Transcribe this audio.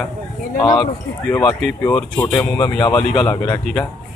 आँख ये वाकई प्योर छोटे मुंह में मियाँ वाली का लग रहा है, ठीक है।